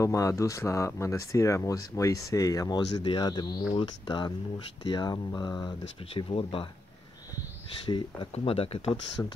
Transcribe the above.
M-a adus la mănăstirea Moisei. Am auzit de ea de mult, dar nu știam despre ce e vorba. Și acum, dacă tot sunt